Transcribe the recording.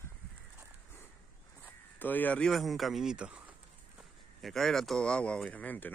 Todo ahí arriba es un caminito. Y acá era todo agua, obviamente, ¿no?